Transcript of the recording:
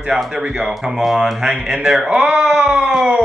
Out. There we go. Come on, hang in there. Oh!